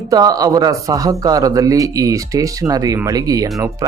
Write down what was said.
ಅವರ ಸಹಕಾರದಲ್ಲಿ ಈ ಸ್ಟೇಷನರಿ ಮಳಿಗೆಯನ್ನು.